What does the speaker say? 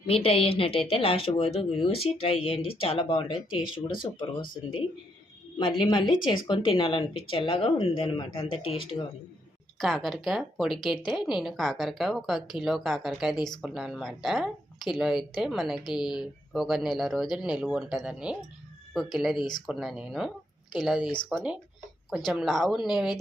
మీరు ట్రై చేసినట్టయితే లాస్ట్ వరకు చూసి ట్రై చేయండి, చాలా బాగుంటుంది. టేస్ట్ కూడా సూపర్గా వస్తుంది. మళ్ళీ మళ్ళీ చేసుకొని తినాలనిపించేలాగా ఉందన్నమాట, అంత టేస్ట్గా ఉంది. కాకరకాయ పొడికైతే నేను కాకరకాయ 1 కిలో కాకరకాయ తీసుకున్నాను అనమాట. కిలో అయితే మనకి ఒక నెల రోజులు నిలువ ఉంటుందని 1 కిలో తీసుకున్నా నేను. కిలో తీసుకొని కొంచెం లావు ఉన్నవి.